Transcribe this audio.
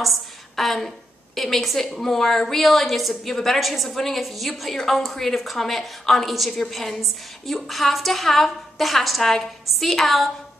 It makes it more real, and you have a better chance of winning if you put your own creative comment on each of your pins. You have to have the hashtag CL.